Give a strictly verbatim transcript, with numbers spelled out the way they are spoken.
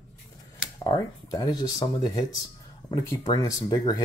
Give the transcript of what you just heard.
All right, that is just some of the hits. I'm gonna keep bringing some bigger hits.